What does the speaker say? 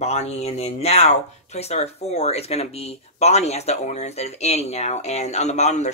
Bonnie, and then now Toy Story 4 is going to be Bonnie as the owner instead of Annie now, and on the bottom their